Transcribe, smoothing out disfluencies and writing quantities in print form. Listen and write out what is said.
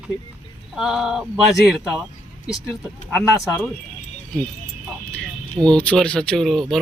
ಬಾಜಿ ಇರ್ತಾವ, ಇಷ್ಟು ಇರ್ತೈತಿ, ಅನ್ನ ಸಾರು. ಉಸ್ತುವಾರಿ ಸಚಿವರು.